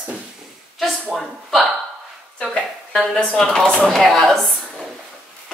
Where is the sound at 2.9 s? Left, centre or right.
Centre.